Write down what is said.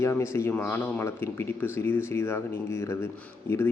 அறியாமை செய்யும் ஆணவ மலத்தின் பிடிப்பு சிறிது சிறிதாக நீங்குகிறது. இறுதியில்.